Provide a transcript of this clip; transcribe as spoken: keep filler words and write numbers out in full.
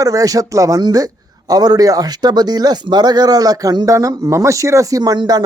வேஷத்தில் வந்து அவருடைய அஷ்டபதியில் ஸ்மரகரள கண்டனம் மமசிரசி மண்டனம்.